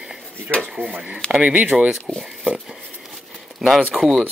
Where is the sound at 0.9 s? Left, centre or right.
Right.